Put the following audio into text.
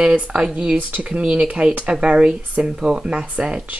Are used to communicate a very simple message.